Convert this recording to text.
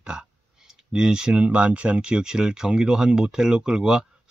린 씨는 만취한 기혁 씨를 경기도 한 모텔로 끌고 가.